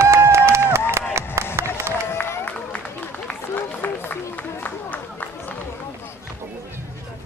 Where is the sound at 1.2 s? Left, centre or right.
Right.